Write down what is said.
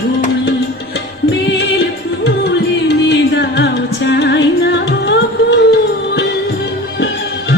Bell ফুল এনে দাও, চাই না বকুল।